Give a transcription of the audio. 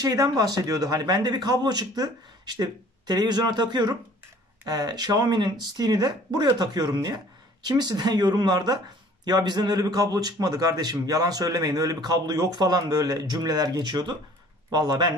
Şeyden bahsediyordu. Hani bende bir kablo çıktı. İşte televizyona takıyorum. Xiaomi'nin stick'ini de buraya takıyorum diye. Kimisi de yorumlarda ya bizden öyle bir kablo çıkmadı kardeşim, yalan söylemeyin, öyle bir kablo yok falan böyle cümleler geçiyordu. Vallahi ben